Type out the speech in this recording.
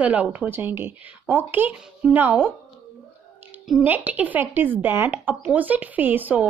Out हो जाएंगे। Okay, now net effect is that opposite face.